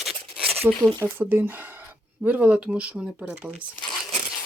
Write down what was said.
Платон F1. Вирвала, тому що вони перепались.